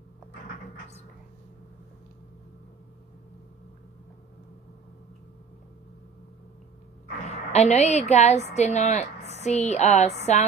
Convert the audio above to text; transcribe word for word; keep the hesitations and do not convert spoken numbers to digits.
I know you guys did not see uh, sound.